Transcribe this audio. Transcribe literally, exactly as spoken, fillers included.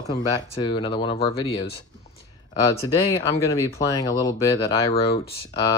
Welcome back to another one of our videos. Uh, today I'm gonna be playing a little bit that I wrote. Uh,